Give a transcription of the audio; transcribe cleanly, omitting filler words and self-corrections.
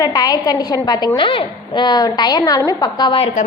Tyre condition பார்த்தீங்கன்னா டயர்னாலுமே பக்காவாக இருக்க.